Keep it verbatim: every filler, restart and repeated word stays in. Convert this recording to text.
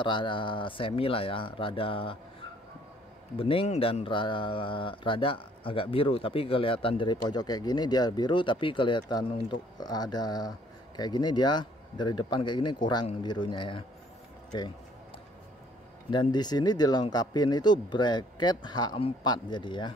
Rada semi lah ya, rada bening dan rada, rada agak biru, tapi kelihatan dari pojok kayak gini dia biru, tapi kelihatan untuk ada kayak gini dia dari depan kayak gini kurang birunya ya. Oke. Dan di sini dilengkapin itu bracket H empat jadi ya.